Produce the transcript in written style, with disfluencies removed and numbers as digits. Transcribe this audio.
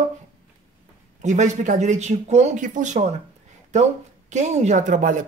E vai explicar direitinho como que funciona. Então, quem já trabalha